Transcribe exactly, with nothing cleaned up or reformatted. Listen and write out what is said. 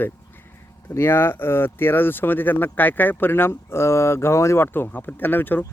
तर या अ, तेरा दिवसामध्ये त्यांना काय काय परिणाम अ, गव्हामध्ये वाटतो, आपण त्यांना विचारू.